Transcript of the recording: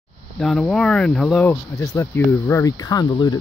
Donna Warren, hello. I just left you a very convoluted